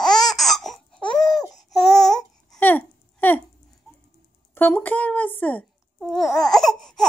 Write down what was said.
Heh, heh. Pamuk helvası.